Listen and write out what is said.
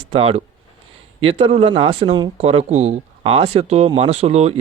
ఇతరుల నాశనం కొరకు ఆశతో మనసులో.